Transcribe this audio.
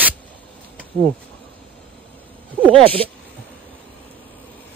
うお。うわ、危ね。